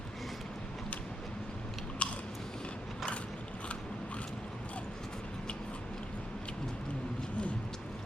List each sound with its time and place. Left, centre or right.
2.0 s biting: left